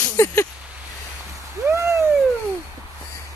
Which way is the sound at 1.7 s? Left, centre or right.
Right.